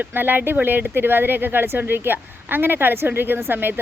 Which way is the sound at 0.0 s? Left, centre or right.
Right.